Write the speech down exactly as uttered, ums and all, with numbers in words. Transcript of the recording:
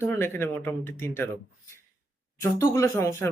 ধরুন এখানে মোটামুটি তিনটা রোগ, যতগুলো সমস্যা।